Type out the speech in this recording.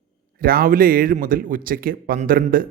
രാവിലെ 7 മുതൽ ഉച്ചയ്ക്ക് 12.